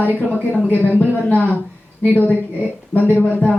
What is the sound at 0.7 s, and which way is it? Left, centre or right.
A woman's voice, left.